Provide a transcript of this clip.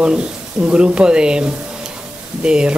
Un grupo de